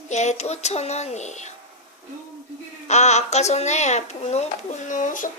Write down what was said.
얘도 1,000원이에요. 아, 아까 전에 분홍분홍.